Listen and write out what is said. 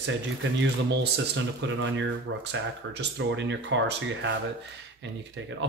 Said you can use the MOLLE system to put it on your rucksack or just throw it in your car so you have it and you can take it. I'll